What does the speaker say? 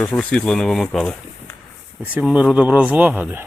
Щоб світло не вимикали. Усім миру, добра, злагоди.